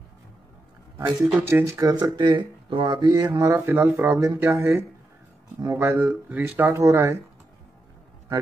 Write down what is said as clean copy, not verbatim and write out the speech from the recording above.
IC को change कर सकते हैं। तो अभी हमारा फ़िलहाल प्रॉब्लम क्या है, मोबाइल रिस्टार्ट हो रहा है।